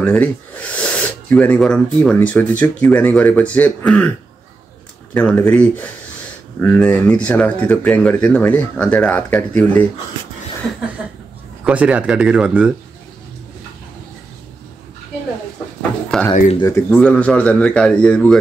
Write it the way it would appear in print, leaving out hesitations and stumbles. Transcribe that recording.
भन्दाखेरि क्युएनए गरौँ कि भन्ने सोचेको छु। क्युएनए गरेपछि चाहिँ किन भन्दाखेरि नितिशालाई अस्ति त प्र्याङ्क गरेको थिएँ नि त मैले, अन्त एउटा हात काटेको थिएँ उसले। कसरी हात काटेको अरे भन्नु त? पागल त्यो गुगलमा सर्च हानेर उ।